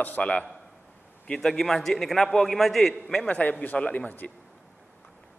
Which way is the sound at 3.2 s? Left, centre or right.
Left.